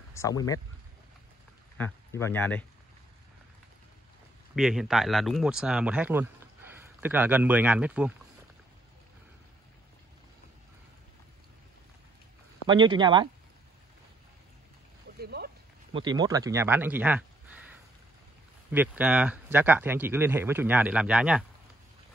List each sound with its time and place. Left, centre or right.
0.1 s speech: centre
1.8 s speech: centre
4.6 s speech: centre
12.6 s speech: centre
15.1 s a sound: right
15.9 s speech: centre
18.7 s speech: centre